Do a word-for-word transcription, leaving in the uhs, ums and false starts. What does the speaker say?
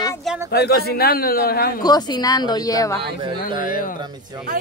Pues cocinando lo dejamos. Cocinando lleva. Cocinando lleva. Otra misión.